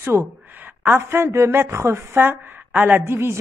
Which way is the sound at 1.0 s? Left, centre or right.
Right.